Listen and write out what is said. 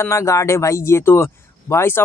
खतरनाक गार्ड है भाई ये तो। भाई साहब।